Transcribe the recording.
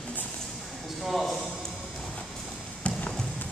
Cross.